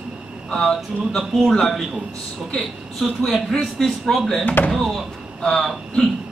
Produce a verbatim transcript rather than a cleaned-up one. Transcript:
uh, to the poor livelihoods. Okay, so to address this problem, you know, uh,